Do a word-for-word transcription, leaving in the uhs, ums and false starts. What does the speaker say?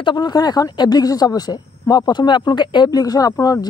আপোনালোকে এখন এপ্লিকেশ্যন চাব। মই প্ৰথমে আপোনালোকে এপ্লিকেশ্যন আপোনাৰ।